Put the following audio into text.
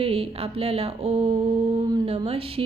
आपल्याला ओम नमः.